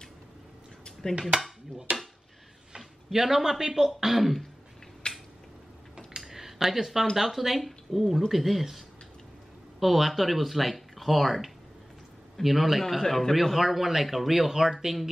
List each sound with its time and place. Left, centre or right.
1.3 s dishes: right
1.9 s stir: right
2.8 s speech: centre
5.0 s a sound: left
6.1 s a sound: centre
7.2 s speech: centre
12.8 s a man's voice: centre
13.3 s speech: centre